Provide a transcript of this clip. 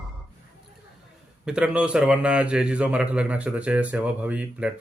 मित्रांनो, सर्वांना जय जिजाऊ मराठा लग्नाक्षताच्या या सेवाभावी प्लॅटफॉर्म.